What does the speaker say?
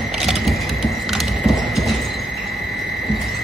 (no speech)